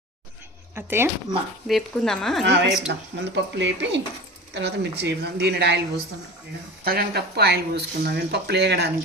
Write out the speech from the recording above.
అత్తయ్య, వేపుకుందామా? వేపుదాం. ముందు పప్పు లేపి తర్వాత మిర్చి వేపుదాం. దీని ఆయిల్ పోస్తున్నాం. సగం కప్పు ఆయిల్ పోసుకుందాం మేము పప్పులు వేయడానికి.